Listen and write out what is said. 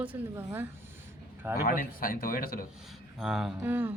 పోతుంది బావా. ఇంత పోయాడు అసలు. ఆ.